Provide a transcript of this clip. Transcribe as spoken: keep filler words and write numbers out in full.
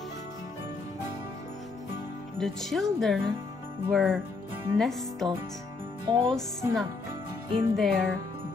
The children were nestled all snug in their